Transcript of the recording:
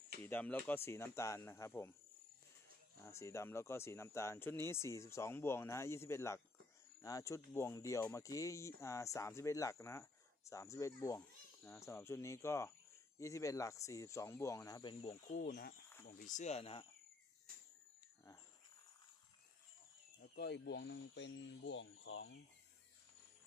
สีดำแล้วก็สีน้ำตาลนะครับผม สีดำแล้วก็สีน้ำตาลชุดนี้42บ่วงนะฮะ21หลัก นะชุดบ่วงเดี่ยวเมื่อกี้31หลักนะ31บ่วงนะสำหรับชุดนี้ก็21หลัก42บ่วงนะเป็นบ่วงคู่นะฮะบ่วงผีเสื้อนะฮะ แล้วก็อีกบ่วงหนึ่งเป็นบ่วงของ